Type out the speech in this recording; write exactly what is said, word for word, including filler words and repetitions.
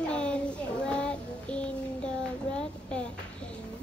Man red in the red bed.